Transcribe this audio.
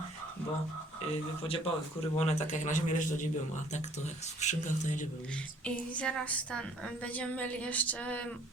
Bo by podziabały kury, bo one tak jak na ziemi leży, to dziobią, a tak to jak w skrzynkach, to nie dziobią, więc. I zaraz ten, będziemy mieli jeszcze.